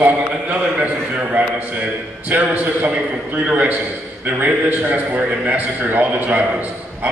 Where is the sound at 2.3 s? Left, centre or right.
Right.